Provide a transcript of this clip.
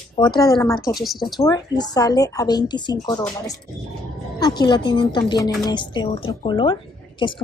Otra de la marca Juicy Couture y sale a $25. Aquí la tienen también en este otro color, que es como